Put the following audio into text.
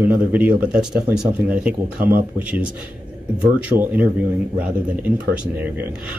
Another video, but that's definitely something that I think will come up, which is virtual interviewing rather than in-person interviewing.